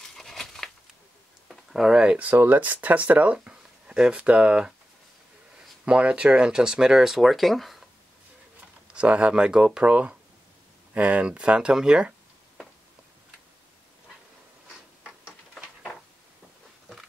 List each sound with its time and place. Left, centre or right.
0.1 s crumpling: centre
1.5 s speech: centre
5.9 s speech: centre
8.9 s speech: centre